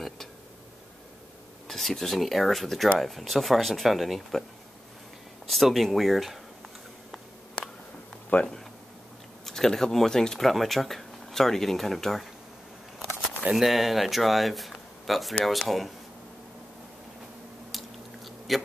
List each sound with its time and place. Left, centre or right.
1.7 s speech: centre
5.5 s speech: centre
8.3 s speech: left
9.5 s speech: centre
13.6 s speech: centre
17.6 s biting: centre